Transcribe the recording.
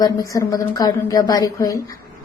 मिक्सरमधून काढून घ्या, बारीक होईल.